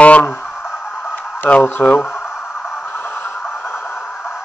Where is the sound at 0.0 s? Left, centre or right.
Left.